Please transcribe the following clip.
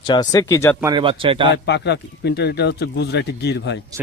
বাচ্চা আছে, কি জাতমানের বাচ্চা এটা? ভাই পাকড়া প্রিন্টার, এটা হচ্ছে গুজরাটি গির ভাই।